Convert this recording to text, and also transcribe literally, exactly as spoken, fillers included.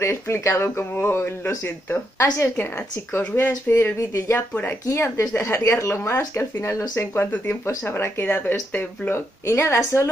He explicado como lo siento. Así es que nada, chicos, voy a despedir el vídeo ya por aquí antes de alargarlo más, que al final no sé en cuánto tiempo se habrá quedado este vlog. Y nada, solo